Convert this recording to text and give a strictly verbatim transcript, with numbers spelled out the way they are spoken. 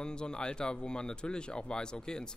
So ein Alter, wo man natürlich auch weiß, okay, in